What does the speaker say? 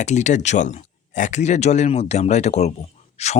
1 litre জল, 1 litre জলের মধ্যে আমরা এটা করব।